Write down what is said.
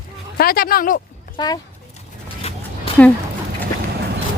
ไปจับน้องลูกไป